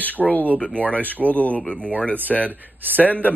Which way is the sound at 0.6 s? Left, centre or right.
Left.